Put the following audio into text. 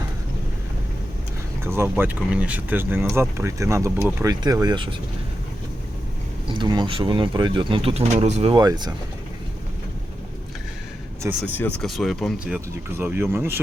Казав батько мені ще тиждень назад пройти, треба було пройти, але я щось думав, що воно пройде. Ну, тут воно розвивається. Це сусідська соя, пам'ятаєте, я тоді казав, йома, ну що.